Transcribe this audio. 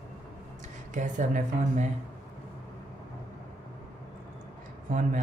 कैसे अपने फ़ोन में।